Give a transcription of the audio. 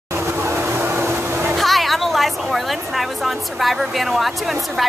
Hi, I'm Eliza Orlins, and I was on Survivor Vanuatu and Survivor